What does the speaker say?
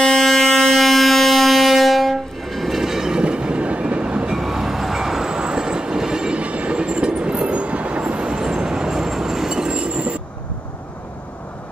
(no speech)